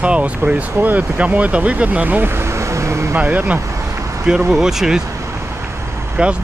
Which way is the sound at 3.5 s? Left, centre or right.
Right.